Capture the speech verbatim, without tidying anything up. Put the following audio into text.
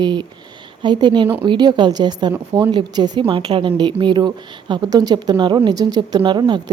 అయితే నేను video call చేస్తాను, ఫోన్ లిఫ్ట్ చేసి మాట్లాడండి. మీరు అబద్ధం చెప్తున్నారో నిజం చెప్తున్నారో నాకు.